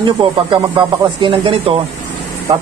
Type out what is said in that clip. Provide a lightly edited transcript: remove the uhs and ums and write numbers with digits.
Nyo po, pagka magbabaklas kayo ng ganito,